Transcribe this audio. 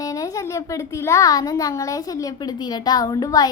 ആനേനെ ശല്യപ്പെടുത്തിയില്ല, ആന ഞങ്ങളെ ശല്യപ്പെടുത്തിയില്ല കേട്ടോ. അതുകൊണ്ട്.